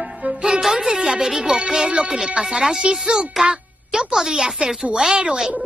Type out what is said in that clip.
Entonces, si averiguo qué es lo que le pasará a Shizuka, yo podría ser su héroe.